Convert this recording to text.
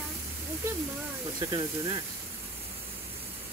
Look at mine. What's it going to do next?